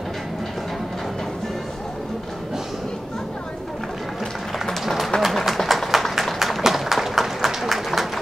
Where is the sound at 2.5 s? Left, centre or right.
Centre.